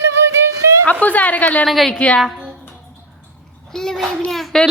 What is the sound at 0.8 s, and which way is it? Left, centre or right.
Speech, centre.